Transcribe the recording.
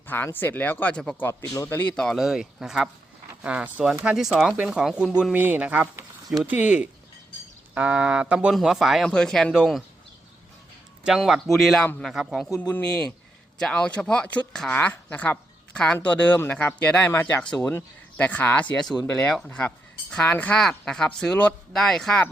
ผานเสร็จแล้วก็จะประกอบติดโรตารี่ต่อเลยนะครับ ส่วนท่านที่ 2 เป็นของคุณบุญมีนะครับ อยู่ที่ ตำบลหัวฝายอำเภอแคนดง จังหวัดบุรีรัมย์นะครับ ของคุณบุญมีจะเอาเฉพาะชุดขานะครับ คานตัวเดิมนะครับจะได้มาจากศูนย์ แต่ขาเสียศูนย์ไปแล้วนะครับ คานคาดนะครับ ซื้อรถได้คาด